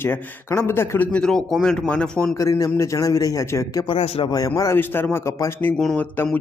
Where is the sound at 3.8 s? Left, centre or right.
Left.